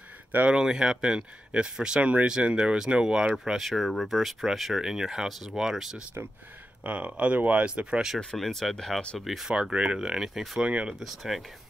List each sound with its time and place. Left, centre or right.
0.5 s speech: centre
3.5 s speech: centre
6.8 s speech: right
8.2 s speech: centre
10.6 s speech: centre
11.0 s speech: centre